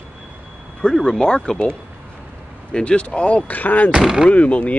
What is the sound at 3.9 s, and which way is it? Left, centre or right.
Speech, centre.